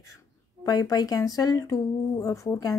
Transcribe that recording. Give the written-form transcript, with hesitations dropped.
Pi pi cancel, 2 और 4 cancel.